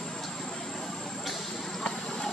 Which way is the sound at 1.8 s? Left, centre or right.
Centre.